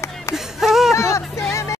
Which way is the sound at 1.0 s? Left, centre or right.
Left.